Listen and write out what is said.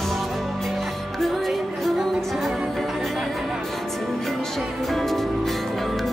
รอยยิ้มของเธอ ทำให้ฉัน หลง